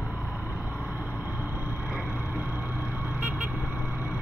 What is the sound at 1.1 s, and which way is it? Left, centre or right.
Vehicle, left.